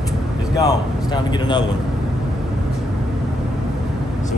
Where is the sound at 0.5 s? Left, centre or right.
Centre.